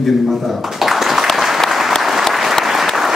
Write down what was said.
また。